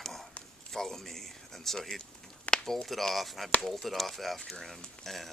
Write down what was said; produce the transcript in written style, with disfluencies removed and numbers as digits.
Come on, follow me. And so he bolted off, and I bolted off after him.